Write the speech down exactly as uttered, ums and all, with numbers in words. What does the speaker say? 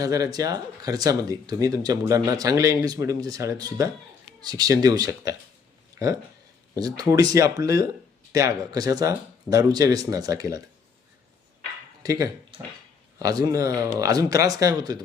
हजाराच्या खर्चामध्ये तुम्ही तुमच्या मुलांना चांगल्या इंग्लिश मिडियमच्या शाळेतसुद्धा शिक्षण देऊ शकता. हां, म्हणजे थोडीशी आपलं त्याग कशाचा, दारूच्या व्यसनाचा केला. ठीक आहे. अजून अं, अजून त्रास काय होतो?